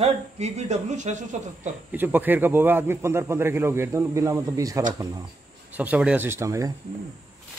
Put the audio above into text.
है PBW 677। ये जो बखेर का बोवा आदमी 15-15 किलो घेर दो बिना मतलब बीज खराब करना, सबसे बढ़िया सिस्टम है ये।